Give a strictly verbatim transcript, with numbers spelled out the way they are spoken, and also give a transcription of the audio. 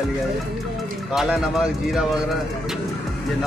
लिया है काला नमक, जीरा वगैरह। ये।